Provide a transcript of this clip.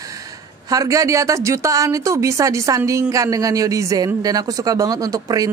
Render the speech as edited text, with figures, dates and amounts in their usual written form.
Harga di atas jutaan itu bisa disandingkan dengan Yodizen, dan aku suka banget untuk print.